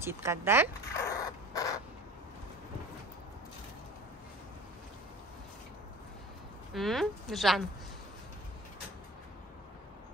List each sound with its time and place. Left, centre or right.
0.0 s speech: centre
0.9 s rodents: centre
6.7 s speech: centre